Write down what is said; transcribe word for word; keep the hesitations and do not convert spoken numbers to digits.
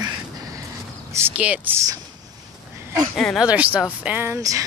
Skits and other stuff. And.